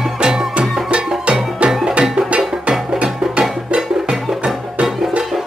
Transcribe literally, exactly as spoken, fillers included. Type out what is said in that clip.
(no speech)